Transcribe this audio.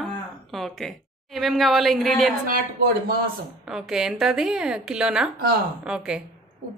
Okay, ఏమేమి కావాలో ingredients? నాటుకోడి మాంసం. ఓకే, ఎంత అది కిలోనా? ఓకే.